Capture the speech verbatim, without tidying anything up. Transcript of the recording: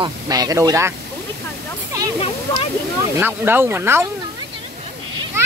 Bẻ cái đùi ra. Nóng đâu mà nóng.